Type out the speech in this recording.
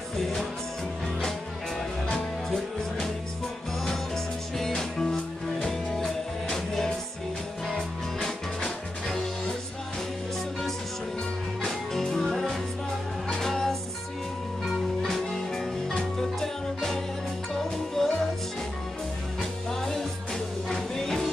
Fence. Took his rings for bucks and change. Ain't that heavy sin? Hurts my ears to listen, shame. Burns my eyes to see. Cut down a man in cold blood, shame. Might as well be.